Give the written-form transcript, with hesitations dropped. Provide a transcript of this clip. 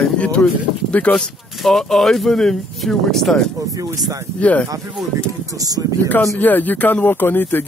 It will, because, or even in few weeks' time. Or a few weeks' time. Yeah. And people will begin to swim. You can, yeah, you can work on it again.